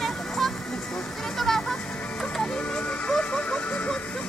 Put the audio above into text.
Hop. Diretto hop.